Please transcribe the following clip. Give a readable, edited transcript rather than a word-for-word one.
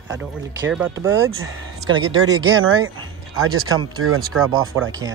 I don't really care about the bugs. It's gonna get dirty again, right? I just come through and scrub off what I can.